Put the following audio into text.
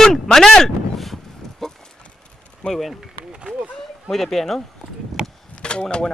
¡Manel! Muy bien. Muy de pie, ¿no? Una buena.